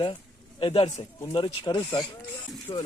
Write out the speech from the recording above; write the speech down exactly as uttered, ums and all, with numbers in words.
edersek, bunları çıkarırsak şöyle.